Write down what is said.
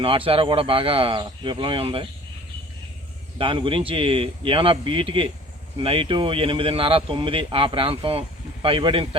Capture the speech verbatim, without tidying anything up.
నాటుసారా కూడా బాగా విఫలమై ఉంది. దాని గురించి ఏమైనా బీటికి నైటు ఎనిమిదిన్నర తొమ్మిది ఆ ప్రాంతం పైబడిన.